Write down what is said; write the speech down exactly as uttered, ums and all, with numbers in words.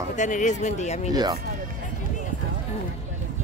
But then it is windy. I mean, Yeah. It's,